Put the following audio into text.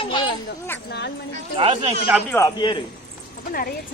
வந்தோம் 4 மணிக்கு. அப்படி வா, அப்படியே ஏறு. அப்ப நிறைய.